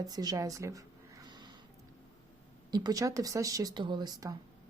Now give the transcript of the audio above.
Жезлів. І почати все з чистого листа.